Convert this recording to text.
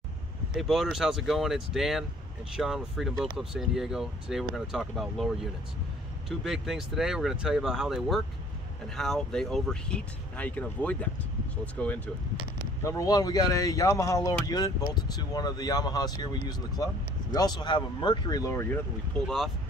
Hey boaters, how's it going? It's Dan and Sean with Freedom Boat Club San Diego. Today we're going to talk about lower units. Two big things today. We're going to tell you about how they work and how they overheat and how you can avoid that. So let's go into it. Number one, we got a Yamaha lower unit bolted to one of the Yamahas here we use in the club. We also have a Mercury lower unit that we pulled off.